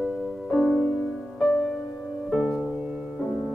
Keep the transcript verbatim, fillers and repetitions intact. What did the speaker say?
(no speech)